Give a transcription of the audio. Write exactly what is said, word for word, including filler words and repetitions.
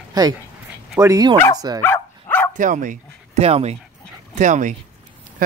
Hey, what do you want to say? Tell me, tell me, tell me.